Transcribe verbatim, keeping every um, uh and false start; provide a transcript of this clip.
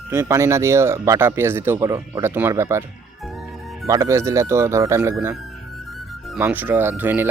তুমি পানি না দিয়ে বাটা পেঁয়াজ দিতেও পারো, ওটা তোমার ব্যাপার। বাটা পেঁয়াজ দিলে এত ধরো টাইম লাগবে না। মাংসটা ধুয়ে নিলাম।